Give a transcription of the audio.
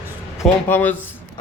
Pompamız.